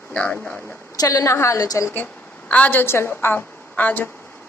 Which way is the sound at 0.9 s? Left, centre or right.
Left.